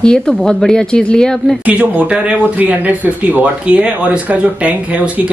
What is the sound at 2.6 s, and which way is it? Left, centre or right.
Speech, right.